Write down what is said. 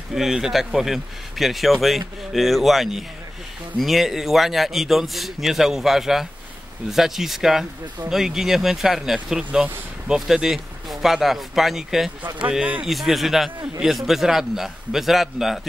Że tak powiem, piersiowej łani. Nie, łania idąc nie zauważa, zaciska, no i ginie w męczarniach. Trudno, bo wtedy wpada w panikę i zwierzyna jest bezradna. Bezradna.